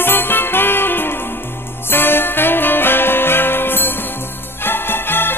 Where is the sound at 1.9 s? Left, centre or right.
Left.